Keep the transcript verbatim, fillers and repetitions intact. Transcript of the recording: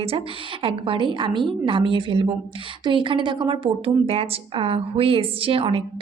যাক, একবারেই আমি নামিয়ে ফেলবো। তো এখানে দেখো আমার প্রথম ব্যাচ হয়ে এসছে অনেকটা।